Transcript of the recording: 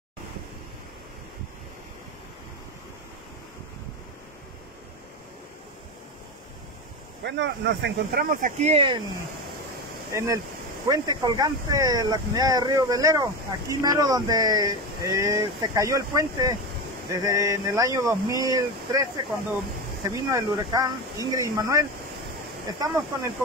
Bueno, nos encontramos aquí en el puente colgante de la comunidad de Río Velero, aquí mero donde se cayó el puente desde en el año 2013 cuando se vino el huracán Ingrid y Manuel. Estamos con el